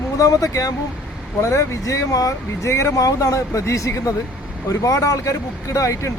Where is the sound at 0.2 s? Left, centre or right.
Left.